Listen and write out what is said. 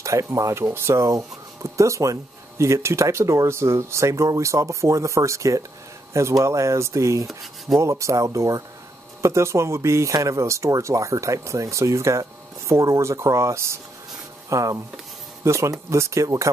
Type module. So with this one, you get two types of doors, the same door we saw before in the first kit, as well as the roll-up style door. But this one would be kind of a storage locker type thing. So you've got four doors across. This kit will come